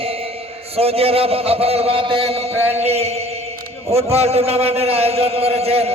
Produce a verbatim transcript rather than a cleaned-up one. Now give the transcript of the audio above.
Saudi আরব হাফার Baten friendly football টুর্নামেন্টের আয়োজন করেছেন।